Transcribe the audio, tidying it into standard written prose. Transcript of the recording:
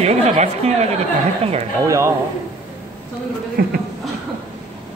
여기서 마스킹 해가지고 다 했던 거예요. 어우야. 저는 그렇게 생각합니다.